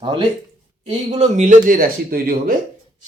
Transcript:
তাহলে এইগুলো মিলে যে রাশি তৈরি হবে।